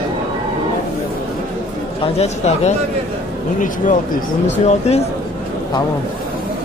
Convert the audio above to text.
Qancha chiqdi aka? 13 600. 13 600? Tamom.